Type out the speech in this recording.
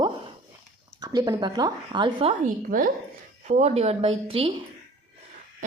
Apply பண்ணி பார்க்கலாம். Alpha equal 4 divide by 3.